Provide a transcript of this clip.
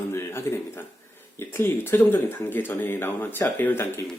하게 됩니다. 이 틀니 최종적인 단계 전에 나오는 치아 배열 단계입니다.